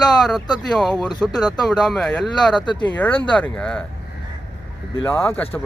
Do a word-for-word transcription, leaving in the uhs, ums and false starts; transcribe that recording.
ரத்தத்தையும் ஒரு சொட்டு ரத்தம் விடாம எல்லா ரத்தத்தையும் இழந்தாருங்க. இப்படிலாம் கஷ்டப்பட்டு.